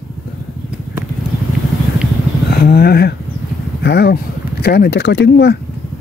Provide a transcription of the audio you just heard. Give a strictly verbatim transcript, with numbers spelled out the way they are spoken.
À, hả không? Cá này chắc có trứng quá.